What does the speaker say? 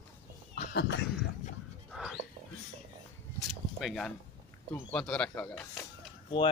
Venga, ¿tú cuánto crees que va a quedar? Pues.